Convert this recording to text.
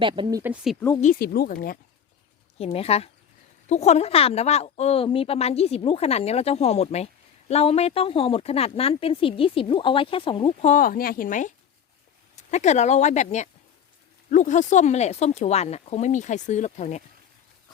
แบบมันมีเป็น10ลูก20ลูกอย่างเงี้ย เห็นไหมคะ ทุกคนก็ถามนะว่าเออมีประมาณ20ลูกขนาดนี้เราจะห่อหมดไหมเราไม่ต้องห่อหมดขนาดนั้นเป็น10 20ลูกเอาไว้แค่2ลูกพอเนี่ยเห็นไหม ถ้าเกิดเราไว้แบบเนี้ย ลูกเท่าส้มแหละส้มเขียวหวานน่ะคงไม่มีใครซื้อหรอกแถวเนี้ย